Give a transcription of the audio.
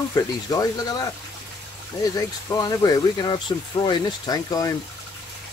For it, these guys, look at that. There's eggs flying everywhere. We're going to have some fry in this tank, I'm